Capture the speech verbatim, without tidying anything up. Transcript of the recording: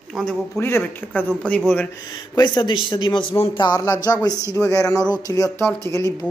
Non devo pulire perché ho caduto un po' di polvere. Questa ho deciso di smontarla, già questi due che erano rotti li ho tolti, che li butto.